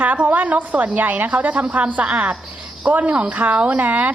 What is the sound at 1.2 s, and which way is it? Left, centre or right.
A woman's voice, right.